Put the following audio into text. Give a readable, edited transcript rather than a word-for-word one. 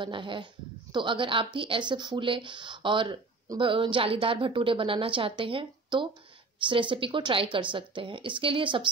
बना है। तो अगर आप भी ऐसे फूले और जालीदार भटूरे बनाना चाहते हैं तो इस रेसिपी को ट्राई कर सकते हैं। इसके लिए सबसे